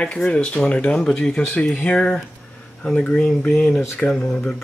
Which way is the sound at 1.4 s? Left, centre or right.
Left.